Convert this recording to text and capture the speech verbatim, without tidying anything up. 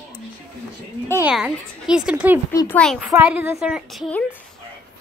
And he's gonna play, be playing Friday the thirteenth.